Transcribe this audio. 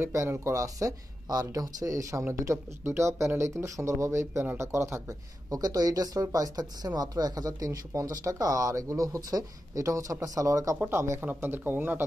Panel করা আছে। আর এটা হচ্ছে এই সামনে দুইটা প্যানেলে কিন্তু সুন্দরভাবে এই প্যানেলটা করা থাকবে। ওকে, তো এই ড্রেসটার প্রাইস থাকতেছে মাত্র 1350 টাকা। আর এগুলো হচ্ছে, এটা হচ্ছে আপনার সালোয়ারের কাপড়টা। আমি এখন আপনাদেরকে ওড়নাটা।